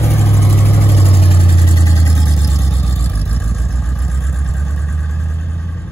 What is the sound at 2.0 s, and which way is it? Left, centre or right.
Vehicle, left.